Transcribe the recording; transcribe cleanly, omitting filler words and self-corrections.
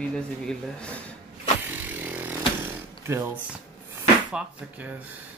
Civiles, civiles. Bills. Fuck the kids.